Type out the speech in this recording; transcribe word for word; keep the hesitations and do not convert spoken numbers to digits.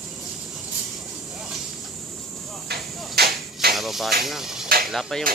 Nababa na. Wala pa yung